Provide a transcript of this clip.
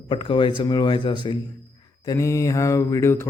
पटकवायचं, मिळवायचं असेल, त्यांनी हा व्हिडिओ.